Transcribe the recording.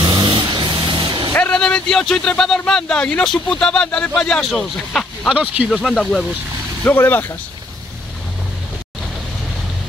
RD28 y Trepador mandan, y no su puta banda de payasos. A 2 kilos manda huevos. Luego le bajas.